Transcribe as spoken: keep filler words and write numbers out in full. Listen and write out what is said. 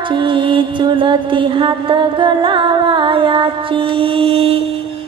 चुलती हात गलावायाची.